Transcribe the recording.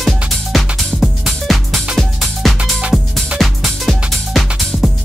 (no speech)